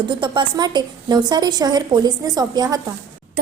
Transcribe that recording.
વધુ તપાસ માટે નવસારી શહેર પોલીસને સોંપ્યા હતા.